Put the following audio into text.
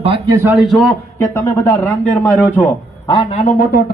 ભાગ્યશાળી છો કે તમે બધા રાંદેરમાં રહ્યો છો. આ નાનો મોટો.